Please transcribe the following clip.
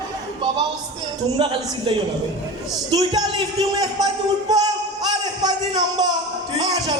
বাবা, আস্তে। তোমরা খালি চিল্লাইও না বে। দুইটা লিফট দিমু, এক পায়ে উঠবা আর এক পায়ে নামবা। মাশাআল্লাহ।